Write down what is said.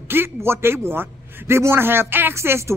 Get what they want. They want to have access to